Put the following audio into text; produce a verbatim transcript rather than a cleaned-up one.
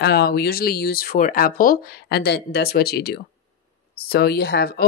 uh, we usually use for Apple, and then that's what you do. So you have